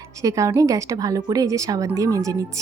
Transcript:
সে কারণে গ্যাসটা ভালো করে এই যে সাবান দিয়ে মেজে নিচ্ছি।